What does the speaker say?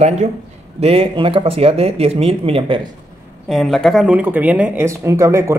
Sanyo de una capacidad de 10.000 mAh. En la caja lo único que viene es un cable de corriente.